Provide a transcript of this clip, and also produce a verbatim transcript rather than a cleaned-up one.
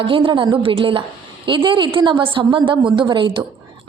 ನಾಗೇಂದ್ರನನ್ನು ಬಿಡಲಿಲ್ಲ. ಇದೇ ರೀತಿ ನಮ್ಮ ಸಂಬಂಧ ಮುಂದುವರೆಯಿತು.